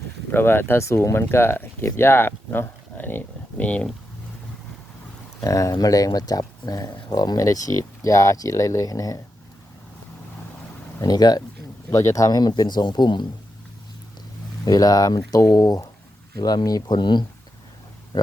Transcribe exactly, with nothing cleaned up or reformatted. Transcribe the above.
เพราะว่าถ้าสูงมันก็เก็บยากเนาะอันนี้มี แมลงมาจับนะฮะเพราะไม่ได้ฉีดยาฉีดอะไรเลยนะฮะ อันนี้ก็เราจะทำให้มันเป็นทรงพุ่ม เวลามันโต หรือว่ามีผล